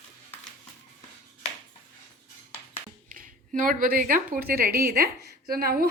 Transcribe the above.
ನೋಡ್ಬೋದು, ಈಗ ಪೂರ್ತಿ ರೆಡಿ ಇದೆ. ಸೊ ನಾವು